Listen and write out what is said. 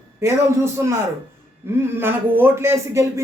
పేదలు చూస్తున్నారు. మనకు ఓట్లేసి గెలిపి.